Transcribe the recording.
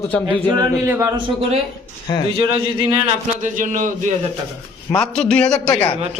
চান দুই জোড়া নিলে 1200 করে, হ্যাঁ। দুই জোড়া যদি নেন আপনাদের জন্য 2000 টাকা। মাত্র 2000 টাকা? মাত্র।